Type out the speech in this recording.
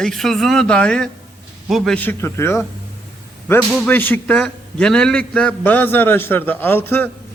Egzozunu dahi bu beşik tutuyor. Ve bu beşikte genellikle bazı araçlarda altı